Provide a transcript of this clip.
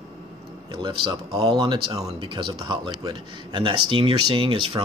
It lifts up all on its own because of the hot liquid. And that steam you're seeing is from